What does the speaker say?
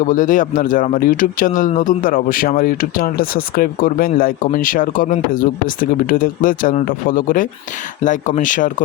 বলে দিই, আপনারা যারা আমার ইউটিউব চ্যানেল নতুন তারা অবশ্যই আমার ইউটিউব চ্যানেলটা সাবস্ক্রাইব করবেন, like comment share করবেন। ফেসবুক পেজ থেকে ভিডিও দেখলে চ্যানেলটা ফলো করে like comment share.